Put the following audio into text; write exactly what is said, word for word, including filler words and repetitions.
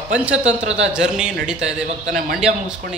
ಪಂಚತಂತ್ರದ journey ನಡೀತಾ ಇದೆ. ಇವಾಗ ತಾನೇ ಮಂಡ್ಯ ಮುಗಿಸ್ಕೊಂಡು.